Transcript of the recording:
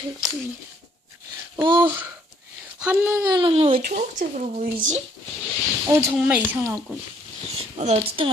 오, 화면으로는 왜 초록색으로 보이지? 정말 이상하군. 나 어쨌든.